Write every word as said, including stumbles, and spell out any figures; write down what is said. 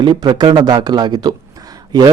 ಪ್ರಕರಣ ದಾಖಲಾಗಿತ್ತು.